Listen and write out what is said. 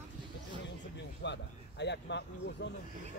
To ją sobie układa. A jak ma ułożoną piłkę,